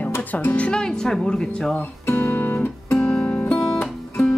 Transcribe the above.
그쵸? 튜너인지 잘 모르겠죠.